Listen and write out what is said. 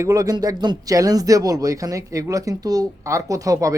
এগুলো কিন্তু একদম চ্যালেঞ্জ দিয়ে বলবো, এখানে এগুলো কিন্তু আর কোথাও পাবেন।